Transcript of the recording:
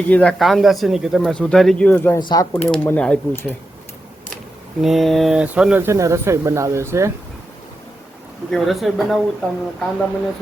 કીધા કાંદા છે ને કે તમે સુધારી ગયું તો અહીં સાકું ને એવું મને આપ્યું છે. ને સોનલ છે ને રસોઈ બનાવે છે કે હું રસોઈ બનાવું, તમે કાંદા મને.